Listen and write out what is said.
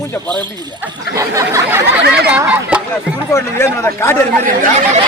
மூஞ்ச பாரு எப்படி இருக்குது? என்னடா? சுடுகாட்டுல ஏந்து வந்த காட்டேரி மாதிரி இல்ல.